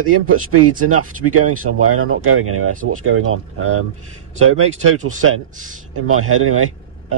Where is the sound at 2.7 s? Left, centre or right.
Right.